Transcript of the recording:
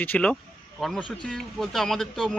ছিল? কর্মসূচি বলতে আমাদের তো।